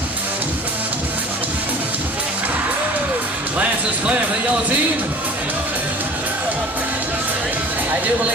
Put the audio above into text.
Lance is playing for the yellow team. I do believe.